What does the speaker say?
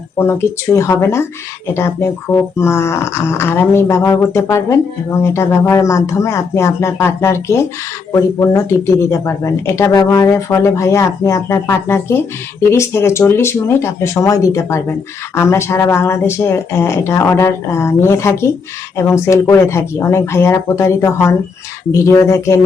কোনো কিছুই হবে না। এটা আপনি খুব আরামেই ব্যবহার করতে পারবেন এবং এটা ব্যবহারের মাধ্যমে আপনি আপনার পার্টনারকে পরিপূর্ণ তৃপ্তি দিতে পারবেন। এটা ব্যবহারের ফলে ভাইয়া আপনি আপনার পার্টনারকে 30 থেকে 40 মিনিট আপনি সময় দিতে পারবেন। আমরা সারা বাংলাদেশে এটা অর্ডার নিয়ে থাকি এবং সেল করে থাকি। অনেক ভাইয়ারা প্রতারিত হন ভিডিও দেখে।